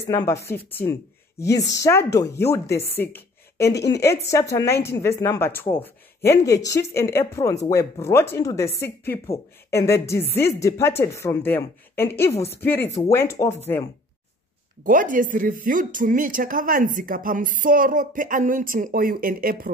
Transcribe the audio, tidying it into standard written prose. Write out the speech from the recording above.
Number 15, his shadow healed the sick. And in Acts chapter 19 verse number 12, handkerchiefs and aprons were brought into the sick people, and the disease departed from them, and evil spirits went off them. God has revealed to me chakavanzika pamusoro peanointing oil and apron.